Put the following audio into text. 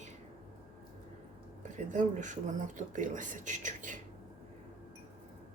Придавлю, щоб вона втопилася чуть-чуть.